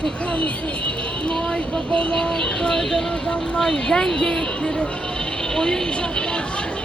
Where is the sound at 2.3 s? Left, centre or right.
Left.